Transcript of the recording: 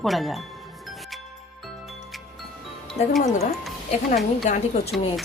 করা যাক। দেখুন বন্ধুরা, এখানে আমি গাঁটি কচু নিয়েছি।